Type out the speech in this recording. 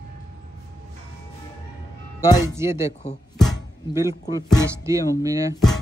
Guys ये देखो बिल्कुल पीस दिए मम्मी ने।